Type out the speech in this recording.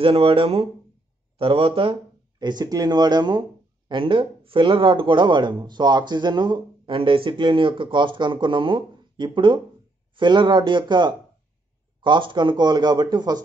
Oxygen వాడాము, తర్వాత acetylene వాడాము and filler rod కూడా వాడాము. So oxygen and acetylene యొక్క కాస్ట్ కనుక్కున్నాము. ఇప్పుడు ఫిల్లర్ రాడ్ యొక్క కాస్ట్ కనుక్కోవాలి కాబట్టి ఫస్ట్.